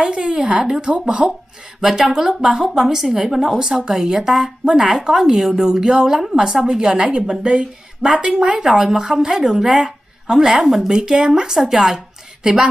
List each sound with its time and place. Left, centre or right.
0.0 s a woman's voice: right; by 10.9 s centre
10.9 s speech: centre
11.7 s a woman's voice: centre
12.4 s speech: centre